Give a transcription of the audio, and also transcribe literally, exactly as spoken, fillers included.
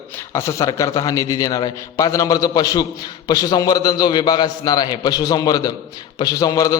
असं सरकारचा हा निधी देणार आहे. पाच नंबरचं पशु पशुसंवर्धन जो विभाग असणार आहे, पशुसंवर्धन पशुसंवर्धन.